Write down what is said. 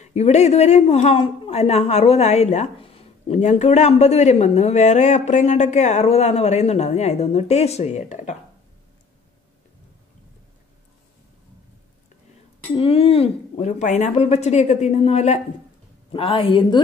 ഇവിടെ ഇതുവരെ എന്നാ 60 ആയില്ല. ഞങ്ങൾക്കിവിടെ 50 വരെ വന്നു. വേറെ അപ്പുറം കണ്ടൊക്കെ 60ആന്ന് പറയുന്നുണ്ടായിരുന്നു. ഞാൻ ഇതൊന്ന് ടേസ്റ്റ് ചെയ്യട്ടെ കേട്ടോ. ഒരു പൈനാപ്പിൾ പച്ചടിയൊക്കെ തിന്നുന്ന പോലെ. എന്തൊരു.